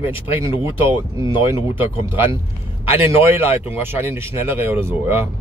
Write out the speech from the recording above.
Entsprechenden Router und einen neuen Router kommt dran. Eine neue Leitung, wahrscheinlich eine schnellere oder so, ja.